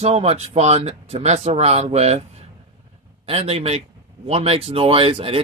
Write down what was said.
So much fun to mess around with, and one makes noise and it